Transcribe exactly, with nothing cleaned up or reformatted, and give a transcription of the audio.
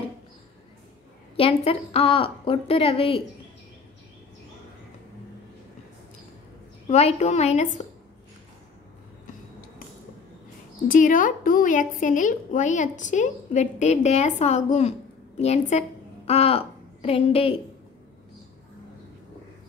Answer ஆ ஒட்டுறவு. Y two minus zero two X எனில் Y அச்சு வெட்டு டேஸ் ஆகும். ஆன்சர் ஆ ரெண்டு.